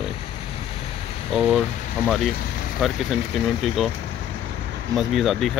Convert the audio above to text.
और हमारी हर किस्म की कम्युनिटी को मजहबी आज़ादी है।